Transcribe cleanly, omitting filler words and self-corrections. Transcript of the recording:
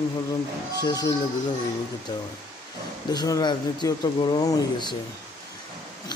পর্যন্ত শেষ অইলে বুঝা যাইব কিতা অয়। দেশর রাজনীতি অত গরম অইগেছে।